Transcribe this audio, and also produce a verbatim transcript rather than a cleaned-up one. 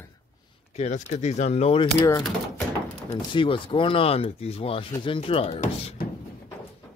Okay, let's get these unloaded here and see what's going on with these washers and dryers.